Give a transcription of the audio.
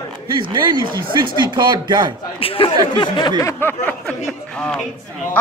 His name is the 60 card guy. That is his name.